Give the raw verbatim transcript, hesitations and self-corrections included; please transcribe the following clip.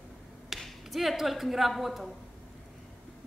Где я только не работал.